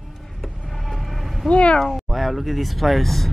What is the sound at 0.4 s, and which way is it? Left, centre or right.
Vehicle, centre.